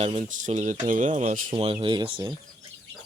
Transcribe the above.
Garments চলে যেতে হবে, আমার সময় হয়ে গেছে।